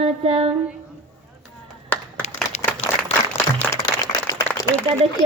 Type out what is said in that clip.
Ekadashi.